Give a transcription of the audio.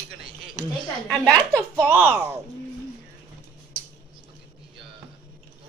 I'm about to fall.